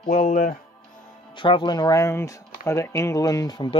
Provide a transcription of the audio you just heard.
Well, travelling around either England from